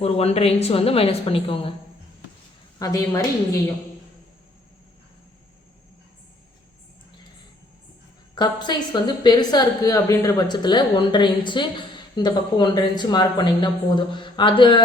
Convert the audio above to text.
ஒரு 1.5 இன்ச்சு வந்து மைனஸ் பண்ணிக்கோங்க. அதே மாதிரி இங்கேயும் கப் சைஸ் வந்து பெருசாக இருக்குது அப்படின்ற பட்சத்தில் 1.5 இன்ச்சு இந்த பக்கம் 1.5 இன்ச்சு மார்க் பண்ணிங்கன்னா போதும். அது.